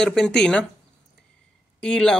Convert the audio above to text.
Serpentina y la